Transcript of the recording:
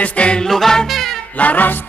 Este lugar, l'arròs.